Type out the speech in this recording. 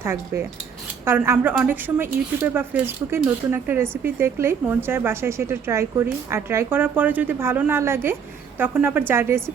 থাকবে। কারণ আমরা অনেক সময় ইউটিউবে বা ফেসবুকে নতুন একটা রেসিপি দেখলেই মন চায় বাসায় সেটা ট্রাই করি, আর ট্রাই করার পরে যদি ভালো না লাগে তখন আবার যার রেসিপি